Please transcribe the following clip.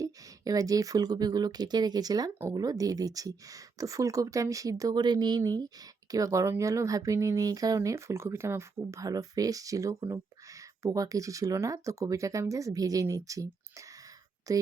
এবার যেই ফুলকপিগুলো কেটে রেখেছিলাম ওগুলো দিয়ে দিচ্ছি। তো ফুলকপিটা আমি সিদ্ধ করে নিয়ে নিই কিংবা গরম জলও ভাপিয়ে নিয়ে নিই, এই কারণে ফুলকপিটা আমার খুব ভালো ফ্রেশ ছিল, কোনো পোকা কিছু ছিল না। তো কপিটাকে আমি জাস্ট ভেজে নিচ্ছি। তো।